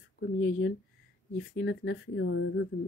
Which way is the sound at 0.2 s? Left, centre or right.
Left.